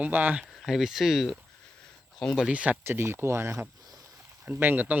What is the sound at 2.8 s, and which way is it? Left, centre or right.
Speech, right.